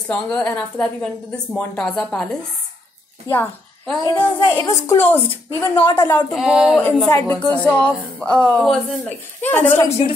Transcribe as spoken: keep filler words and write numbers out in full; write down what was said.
Longer, and after that we went to this Montaza Palace. Yeah. Well, it was like it was closed. We were not allowed to go Yeah, not allowed to go inside because inside, of uh, it wasn't like yeah, there were like beautiful.